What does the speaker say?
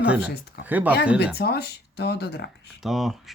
Tyle. Wszystko. Jakby Chyba tyle. coś, to dodrapiesz. To.